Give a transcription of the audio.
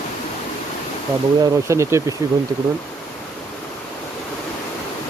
तर बघूया, रोशन येतोय पिशवी घेऊन तिकडून.